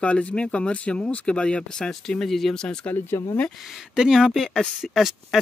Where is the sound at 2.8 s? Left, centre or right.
Left.